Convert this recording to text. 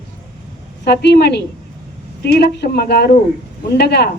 సతీమణి శ్రీలక్ష్మమ్మ గారు ఉండగా.